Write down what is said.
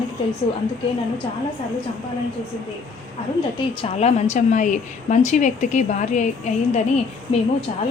తెలుసు. అందుకే నన్ను చాలాసార్లు చంపాలని చూసింది. అరుంధతి చాలా మంచి అమ్మాయి. మంచి వ్యక్తికి భార్య అయిందని మేము చాలా.